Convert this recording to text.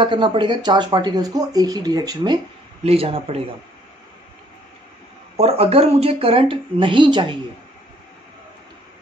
करना पड़ेगा, charge particles को एक ही डायरेक्शन में ले जाना पड़ेगा। और अगर मुझे करंट नहीं चाहिए।